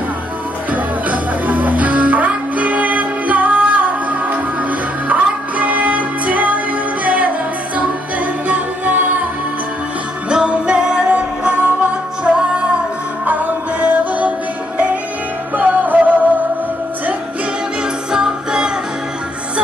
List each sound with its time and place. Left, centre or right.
0.7 s music: right
8.5 s music: right
10.3 s music: centre
15.5 s music: right
18.1 s music: centre